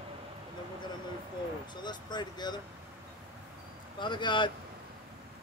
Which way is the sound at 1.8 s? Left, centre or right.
Centre.